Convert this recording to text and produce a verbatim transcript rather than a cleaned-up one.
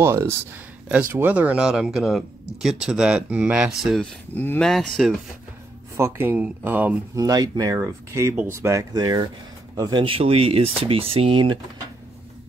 Was. As to whether or not I'm gonna get to that massive, massive fucking um, nightmare of cables back there eventually is to be seen.